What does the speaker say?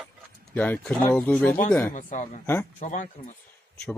Yani kırma olduğu belli de. Çoban kırması abi. He? Çoban kırması.